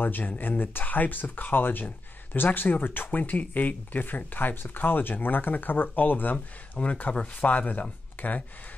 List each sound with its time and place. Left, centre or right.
0.0 s speech: left
6.8 s speech: left